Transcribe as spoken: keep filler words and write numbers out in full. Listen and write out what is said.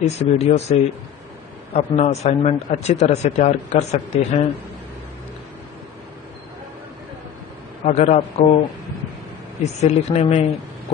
इस वीडियो से अपना असाइनमेंट अच्छी तरह से तैयार कर सकते हैं। अगर आपको इससे लिखने में।